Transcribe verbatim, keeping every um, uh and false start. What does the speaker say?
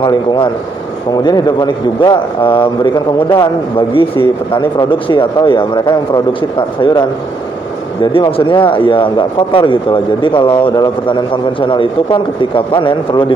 Lingkungan. Kemudian hidroponik juga e, memberikan kemudahan bagi si petani produksi atau ya mereka yang produksi sayuran. Jadi maksudnya ya nggak kotor gitu loh. Jadi kalau dalam pertanian konvensional itu kan ketika panen perlu di